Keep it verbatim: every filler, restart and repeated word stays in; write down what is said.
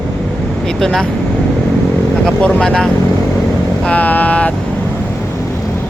Ito na. Nakaporma na. At.